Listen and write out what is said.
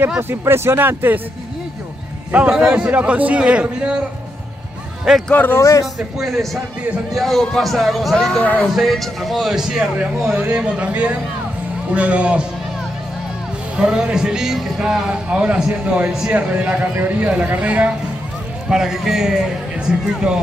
Tiempos impresionantes. Vamos a ver si lo consigue el cordobés. Después de Santi de Santiago pasa Gonzalito Gagosech a modo de cierre, a modo de demo también. Uno de los corredores elite que está ahora haciendo el cierre de la categoría de la carrera para que quede el circuito.